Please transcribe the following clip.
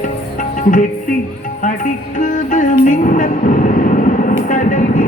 வெட்டி அடிக்குது மின்னல் கடல்.